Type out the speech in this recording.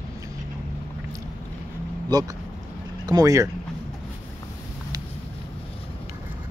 Look. Come over here.